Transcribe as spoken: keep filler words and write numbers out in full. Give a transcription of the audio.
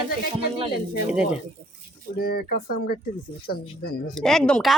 এটা, এটা। ওটা কাঁচা আম কাটতে দিছি, বুঝছেন? দেন। একদম।